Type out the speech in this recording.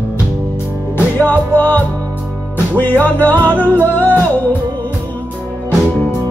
We are one, we are not alone.